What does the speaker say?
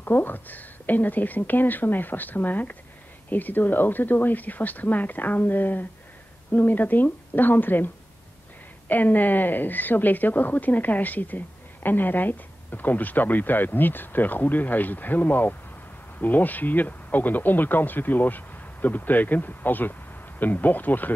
Gekocht en dat heeft een kennis van mij vastgemaakt. Heeft hij door de auto door, heeft hij vastgemaakt aan de, hoe noem je dat ding? De handrem. En zo bleef hij ook wel goed in elkaar zitten. En hij rijdt. Het komt de stabiliteit niet ten goede. Hij zit helemaal los hier. Ook aan de onderkant zit hij los. Dat betekent, als er een bocht wordt